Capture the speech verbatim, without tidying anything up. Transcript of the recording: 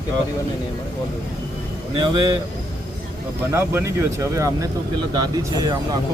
કે પરિવારને ન્યાય મળે. ને હવે બનાવ બની ગયો છે. હવે અમને તો પેલા દાદી છે, આમનો આખો.